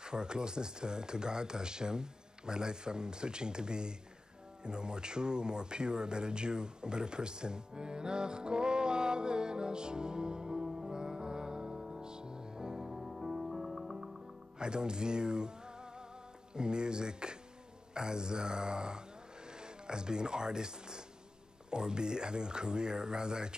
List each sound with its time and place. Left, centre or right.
0.0 s speech: right
10.9 s music: right
12.8 s music: centre
14.6 s speech: right